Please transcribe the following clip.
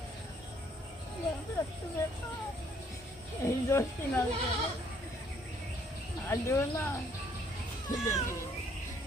এই জ্যৈষ্ঠী মাস আজও না।